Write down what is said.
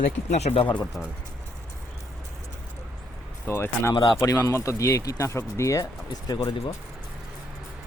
কীটনাশক ব্যবহার করতে হবে। তো এখানে আমরা পরিমাণ মতো দিয়ে কীটনাশক দিয়ে স্প্রে করে দিব।